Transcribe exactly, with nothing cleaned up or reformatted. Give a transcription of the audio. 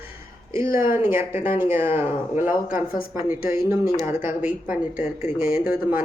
இல்லை நீங்கள் யார்கிட்டனா நீங்கள் உங்கள் லவ் கன்ஃபஸ் பண்ணிவிட்டு இன்னும் நீங்கள் அதுக்காக வெயிட் பண்ணிட்டு இருக்கிறீங்க, எந்த விதமான.